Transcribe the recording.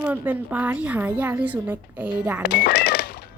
มันเป็นปลาที่หายากที่สุดในไอ้ด่านเนี้ย